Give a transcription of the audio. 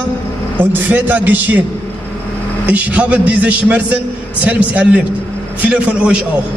Und Väter geschehen. Ich habe diese Schmerzen selbst erlebt, viele von euch auch.